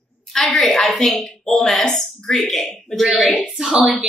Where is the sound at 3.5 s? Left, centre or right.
Centre.